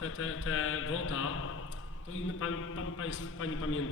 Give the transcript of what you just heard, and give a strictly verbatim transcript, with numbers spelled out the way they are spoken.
Te, te, te wota, to inny pan, pan, państw, pani pamięta.